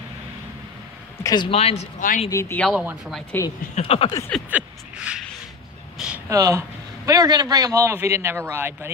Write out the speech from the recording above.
Because I need to eat the yellow one for my teeth. Oh, we were going to bring him home if he didn't have a ride, but